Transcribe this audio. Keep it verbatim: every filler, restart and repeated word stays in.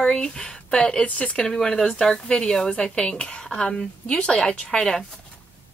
But it's just gonna be one of those dark videos, I think. Um, usually I try to